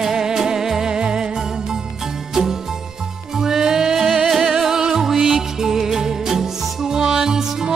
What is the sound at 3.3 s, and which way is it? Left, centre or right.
Music, centre.